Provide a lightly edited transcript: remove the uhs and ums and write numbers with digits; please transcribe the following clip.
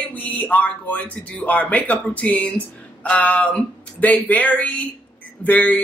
We are going to do our makeup routines. They vary very